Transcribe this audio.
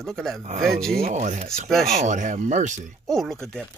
Look at that veggie Lord special. Lord have mercy. Oh, look at that.